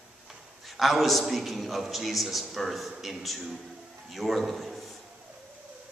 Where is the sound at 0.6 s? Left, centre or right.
Centre.